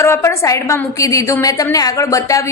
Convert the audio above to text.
કરવા પણ સાઈડમાં મૂકી દીધું. મેં તમને આગળ બતાવ્યું.